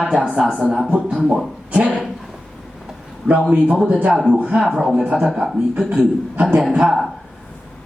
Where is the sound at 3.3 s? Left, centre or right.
Right.